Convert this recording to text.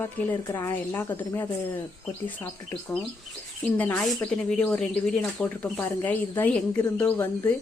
கீழே இருக்கிற எல்லா கதிருமே அதை கொத்தி சாப்பிட்டுட்டு இருக்கோம். இந்த நாயை பற்றின வீடியோ ஒரு 2 வீடியோ நான் போட்டிருப்பேன் பாருங்கள். இதுதான் எங்கிருந்தோ வந்து.